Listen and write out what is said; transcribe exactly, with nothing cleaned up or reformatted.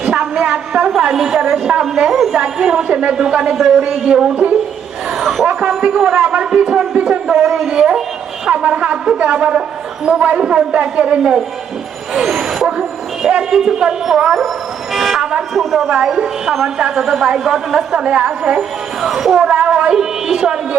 সামনে আক্তার ফার্নিচারের সামনে জাকির হোসেনের দোকানে দৌড়ে গিয়ে উঠি। ওখান থেকে ওরা আমার পিছন পিছন দৌড়ে গিয়ে আমার হাত থেকে আমার মোবাইল ফোনটা কেড়ে নেয়। এর কিছুক্ষণ পর আমার ছোট ভাই, আমার চাচাতো ভাই ঘটনাস্থলে আসে। ওরা ওই কিশোর।